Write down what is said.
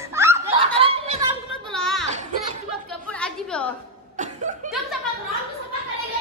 मत बोला, मत कर, पूरा अजीब हो। जब सफा करो, हम तो सफा करेंगे।